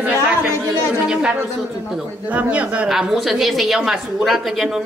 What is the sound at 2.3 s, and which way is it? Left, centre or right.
Speech, centre.